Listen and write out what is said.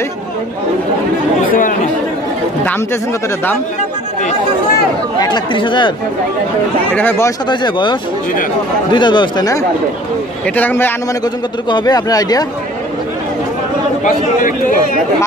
দাম চেয়েছেন কত? এটার দাম 1,30,000। এটা ভাই বয়স কত হয়েছে? বয়স দুই দাঁত বয়স, তাই না? এটা এখন ভাই আনুমানিক ওজন কতটুকু হবে আপনার আইডিয়া?